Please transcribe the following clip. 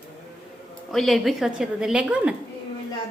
ઓલે ભૂખ્યો થયો તો તે લેગો ને.